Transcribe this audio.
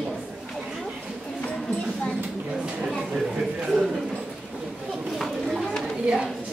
Yeah.